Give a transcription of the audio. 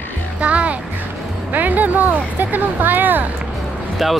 Die. Burn them all. Set them on fire. That was